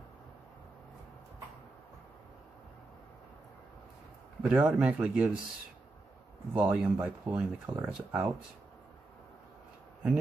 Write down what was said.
But it automatically gives volume by pulling the Coloreza out. And